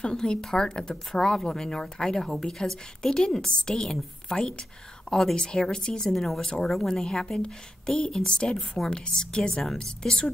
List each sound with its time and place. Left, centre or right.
0.0 s speech: centre
6.0 s speech: centre
8.5 s speech: centre
8.9 s speech: centre
9.6 s speech: centre